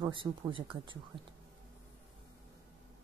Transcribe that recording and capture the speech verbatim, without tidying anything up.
Просим пузико чухать.